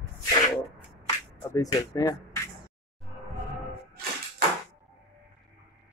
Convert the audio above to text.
तो अभी चलते हैं।